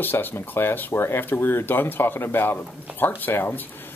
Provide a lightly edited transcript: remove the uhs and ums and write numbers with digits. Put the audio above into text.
Assessment class where after we were done talking about heart sounds,